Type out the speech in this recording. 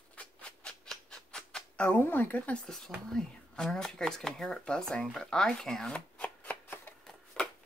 Oh my goodness, this fly. I don't know if you guys can hear it buzzing, but I can.